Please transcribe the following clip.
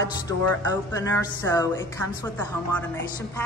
Door opener, so it comes with the home automation pack.